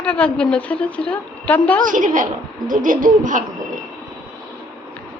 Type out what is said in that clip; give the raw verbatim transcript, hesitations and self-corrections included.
রাখবেন না, ছেড়ে ছেড়ে টান দাও। ছিঁড়ে ফেলো, দুটো দুই ভাগ হবে।